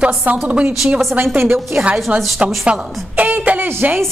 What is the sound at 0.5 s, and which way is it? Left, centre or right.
Speech, right.